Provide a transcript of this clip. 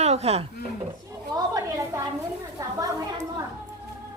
ค่ะ โอ้พอดีอาจารย์เน้นสาวว่างไว้ให้มั่ว